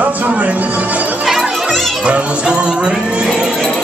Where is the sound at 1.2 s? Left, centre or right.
Centre.